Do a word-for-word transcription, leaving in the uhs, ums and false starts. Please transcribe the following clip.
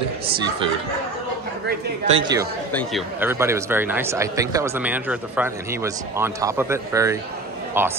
Seafood. Have a great day, guys. Thank you. Thank you. Everybody was very nice. I think that was the manager at the front, and he was on top of it. Very awesome.